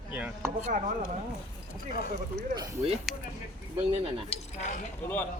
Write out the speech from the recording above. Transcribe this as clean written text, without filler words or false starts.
เนี่ย เขาบ่กล้านอนหรอมั้งที่เขาเปิดประตูอยู่เลย อุ้ย เบิ้งนี่น่ะนะ รวด